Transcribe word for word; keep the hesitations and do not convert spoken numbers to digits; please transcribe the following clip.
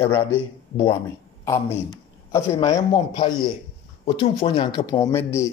Awurade boa me. Amen. Afei ma yɛmmɔ mpaeɛ. Otumfoɔ Nyankopɔn, mede.